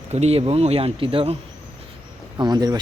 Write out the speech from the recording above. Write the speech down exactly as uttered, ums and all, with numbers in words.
করি এবং ওই আন্টিটাও আমাদের।